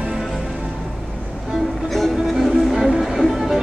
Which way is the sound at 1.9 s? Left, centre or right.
Centre.